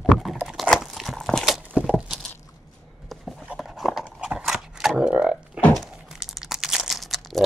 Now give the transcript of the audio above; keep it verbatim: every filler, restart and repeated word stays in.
All right.